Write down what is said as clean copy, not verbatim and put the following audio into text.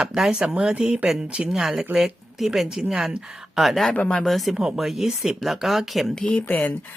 ด้าย summer ที่เป็นชิ้นงานเล็กๆ ที่เป็นชิ้นงานได้ประมาณเบอร์ 16 เบอร์ 20 แล้วก็เข็มที่เป็น